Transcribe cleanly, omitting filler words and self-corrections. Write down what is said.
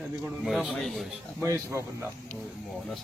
आनी कोण? महेश. महेश बाबू. मोहन.